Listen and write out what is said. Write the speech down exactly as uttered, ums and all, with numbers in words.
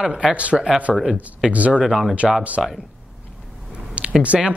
Of extra effort exerted on a job site. Example.